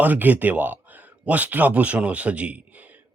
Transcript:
અર્ઘે તેવા વસ્ત્રાભૂષણો સજી.